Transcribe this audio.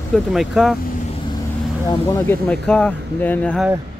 Go to my car. I'm gonna get my car, then I